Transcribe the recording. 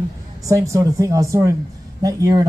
Same sort of thing. I saw him that year in